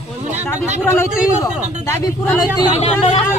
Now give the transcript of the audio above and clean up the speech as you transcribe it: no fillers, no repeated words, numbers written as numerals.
দাবি পূরণ হইতেই হইব, দাবি পূরণ হইতেই হইব।